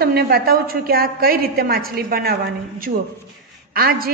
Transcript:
તમને બતાવું છું કે આ કઈ રીતે માછલી બનાવવાની. જુઓ, આ જે.